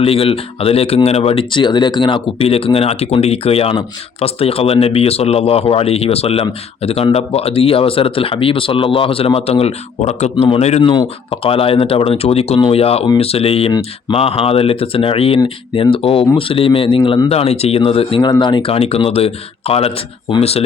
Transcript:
തുള്ളികൾ അതിലേക്ക് ഇങ്ങനെ വടിച്ച് അതിലേക്ക് ഇങ്ങനെ ആ കുപ്പിയിലേക്ക് ഇങ്ങനെ ആക്കിക്കൊണ്ടിരിക്കുകയാണ്. ഫസ്തൈഖള നബി സല്ലല്ലാഹു അലൈഹി വസല്ലം. അത് കണ്ടപ്പോൾ അത് ഈ അവസരത്തിൽ ഹബീബ് സല്ലല്ലാഹു അലൈഹി വസല്ലം തങ്ങൾ ഉറക്കത്തു നിന്നും ഉണരുന്നു. ഫഖാല, എന്നിട്ട് അവിടെ നിന്ന് ചോദിക്കുന്നു, യാ ഉമ്മു സുലൈം മാ ഹാദ തസ്നഈൻ, ഓ ഉമ്മു സുലൈമേ, നിങ്ങൾ എന്താണ് ഈ ചെയ്യുന്നത്, നിങ്ങളെന്താണ് ഈ കാണിക്കുന്നത്? ഖാലത്ത് ഉമ്മു.